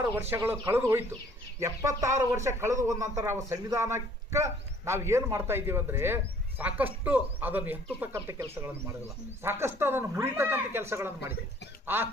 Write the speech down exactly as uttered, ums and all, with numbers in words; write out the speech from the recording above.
ವರ್ಷಗಳು ಕಳೆದು ಹೋಯಿತು. ಎಪ್ಪತ್ತಾರು ವರ್ಷ ಕಳೆದು ಹೋದ ನಂತರ ನಾವು ಸಂವಿಧಾನಕ್ಕೆ ನಾವು ಏನು ಮಾಡ್ತಾ ಇದ್ದೀವಿ ಅಂದರೆ, ಸಾಕಷ್ಟು ಅದನ್ನು ಎತ್ತತಕ್ಕಂಥ ಕೆಲಸಗಳನ್ನು ಮಾಡಿಲ್ಲ, ಸಾಕಷ್ಟು ಅದನ್ನು ಮುರಿತಕ್ಕಂಥ ಕೆಲಸಗಳನ್ನು ಮಾಡಿದ್ದೀವಿ. ಆ.